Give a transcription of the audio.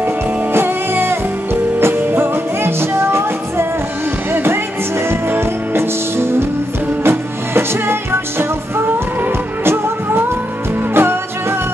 风你是我在被子里的舒服，却又像风捉摸不住。